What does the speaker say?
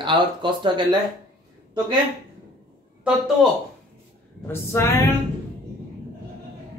આવર્ત કોષ્ટક એટલે તો કે તત્વો રસાયણ.